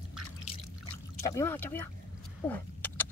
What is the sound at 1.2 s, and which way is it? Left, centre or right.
Speech, centre.